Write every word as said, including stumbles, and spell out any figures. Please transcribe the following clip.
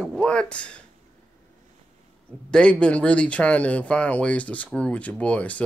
What? They've been really trying to find ways to screw with your boy. So.